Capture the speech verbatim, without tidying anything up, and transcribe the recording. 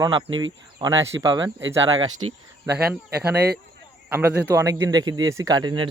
আপনি অনায়াসই পাবেন এই চারা গাছটি। দেখেন, এখানে আমরা যেহেতু অনেক দিন রেখে দিয়েছি কাটিংয়ের।